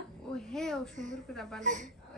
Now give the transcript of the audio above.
ও হ্যাঁ, ও সুন্দর করে বানায়।